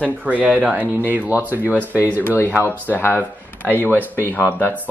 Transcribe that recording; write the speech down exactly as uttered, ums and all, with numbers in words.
Creator and you need lots of U S Bs, it really helps to have a U S B hub. That's